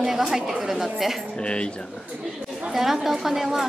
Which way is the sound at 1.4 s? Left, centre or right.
Centre.